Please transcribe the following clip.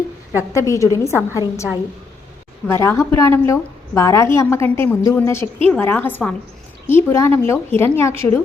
రక్తబీజుడిని సంహరించాయి. వరాహ పురాణంలో వారాహి అమ్మ కంటే ముందు ఉన్న శక్తి వరాహస్వామి. ఈ పురాణంలో హిరణ్యాక్షుడు